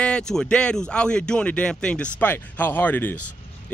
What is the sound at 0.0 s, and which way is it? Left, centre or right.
A man's voice, centre.